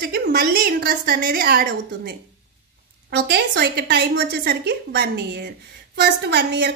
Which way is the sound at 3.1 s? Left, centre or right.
Right.